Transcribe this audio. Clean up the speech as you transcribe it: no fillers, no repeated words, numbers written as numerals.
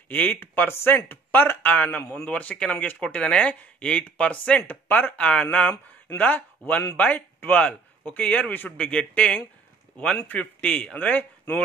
8% per annum. ಒಂದು ವರ್ಷಕ್ಕೆ ನಮ್ಗೆ ಎಷ್ಟು ಕೊಟ್ಟಿದ್ದಾನೆ? 8% per annum ಇಂದ 1 by 12. Okay, here we should be getting 150, ಅಂದರೆ.